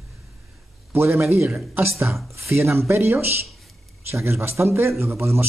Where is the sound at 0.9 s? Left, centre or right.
Right.